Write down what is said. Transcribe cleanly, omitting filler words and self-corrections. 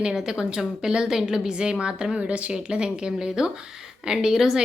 నేనైతే కొంచెం పిల్లలతో ఇంట్లో బిజీ అయ్యి మాత్రమే వీడియోస్ చేయట్లేదు, ఇంకేం లేదు. అండ్ ఈరోజు.